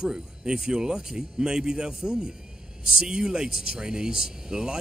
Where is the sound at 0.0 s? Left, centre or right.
Right.